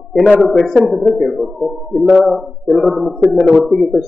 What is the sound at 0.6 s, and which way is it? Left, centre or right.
A man's voice, centre.